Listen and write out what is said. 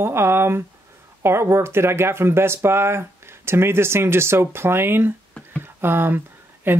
Artwork that I got from Best Buy. To me, this seemed just so plain. And